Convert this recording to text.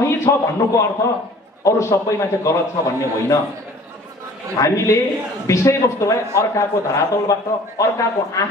सही छ भन्नुको अर्थ अरू सबै मान्छे गलत छ भन्ने होइन। हामीले विषयवस्तुलाई अर्काको धरातलबाट, अर्काको।